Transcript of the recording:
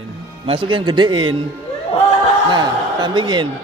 Masukin, gedein. Nah, sampingin.